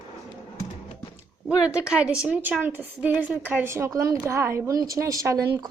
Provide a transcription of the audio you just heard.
Burada kardeşimin çantası. Diyeceksiniz kardeşin okula mı gidiyor? Hayır. Bunun içine eşyalarını